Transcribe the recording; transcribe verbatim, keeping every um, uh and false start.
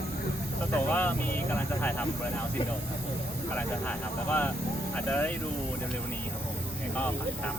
โตโตก็มีกำลังจะถ่ายทำ Burnout Syndrome ครับผมกำลังจะถ่ายทำแล้วก็อาจจะได้ดูเร็วๆนี้ครับผมยังไงก็ฝากติดตาม